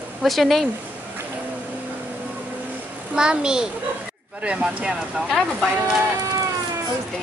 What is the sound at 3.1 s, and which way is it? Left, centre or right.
Speech, centre.